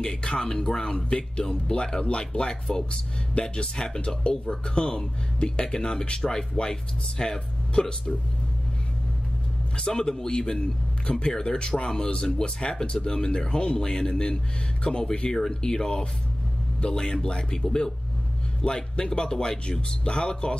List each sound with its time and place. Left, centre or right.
0.0 s a man's voice: centre
9.8 s a man's voice: centre